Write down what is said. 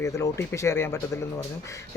OTP share ചെയ്യാൻ പറ്റത്തില്ലെന്ന് പറഞ്ഞു.